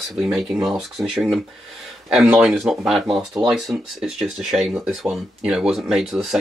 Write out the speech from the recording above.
Making masks and issuing them. M9 is not a bad mask to license, it's just a shame that this one, you know, wasn't made to the same